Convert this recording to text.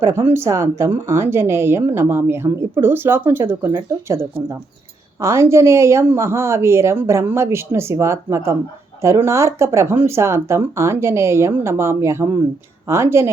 ప్రభం శాంతం ఆంజనేయం నమామ్యహం. ఇప్పుడు శ్లోకం చదువుకున్నట్టు చదువుకుందాం. ఆంజనేయం మహావీరం బ్రహ్మ విష్ణు శివాత్మకం తరుణార్క ప్రభం శాంతం ఆంజనేయం నమామ్యహం.